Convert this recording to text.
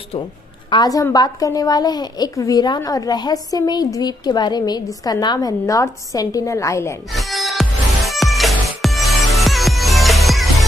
दोस्तों, आज हम बात करने वाले हैं एक वीरान और रहस्यमयी द्वीप के बारे में जिसका नाम है north sentinel island.